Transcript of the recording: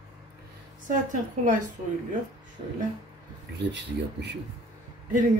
Zaten kolay soyuluyor. Şöyle. Güzel çizgi yapmışım. Elini.